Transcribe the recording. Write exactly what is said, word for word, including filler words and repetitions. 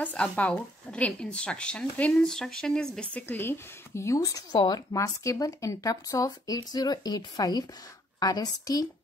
About R I M instruction. R I M instruction is basically used for maskable interrupts of eight zero eight five R S T.